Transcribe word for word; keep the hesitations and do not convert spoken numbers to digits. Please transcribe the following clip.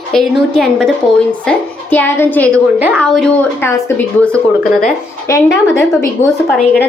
എഴുന്നൂറ്റി അൻപത് പോയിന്റ്സ് ത്യാഗം ചെയ്തുകൊണ്ട് ആ ഒരു task big boss കൊടുക്കുന്നത്. രണ്ടാമത് ഇപ്പോൾ ബിഗ് ബോസ് പറയുകയാണ്.